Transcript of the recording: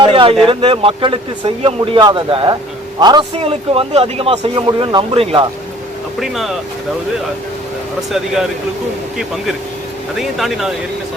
இருந்து மக்களுக்கு செய்ய முடியாதத அரசியலுக்கு வந்து அதிகமா செய்ய முடியும்னு நம்புறீங்களா? அப்படி நான் அதாவது அரசு அதிகாரிகளுக்கும் முக்கிய பங்கு இருக்கு. அதையும் தாண்டி நான் ஏற்கனவே.